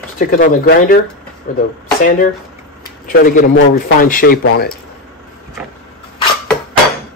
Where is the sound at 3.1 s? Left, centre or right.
Left.